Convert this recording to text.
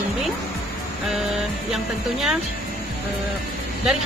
Yang tentunya dari